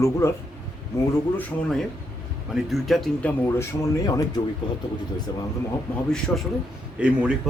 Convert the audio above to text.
মৌলগুলোর সমন্বয়ে, মানে দুইটা তিনটা মৌলের সমন্বয়ে অনেক যৌগিক পদার্থ গঠিত হয়েছে এবং আমাদের মহাবিশ্ব আসলে এই মৌলিক।